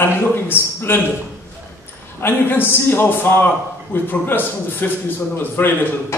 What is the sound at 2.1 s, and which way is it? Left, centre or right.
A man's voice, left.